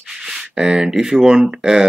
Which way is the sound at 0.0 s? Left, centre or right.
Centre.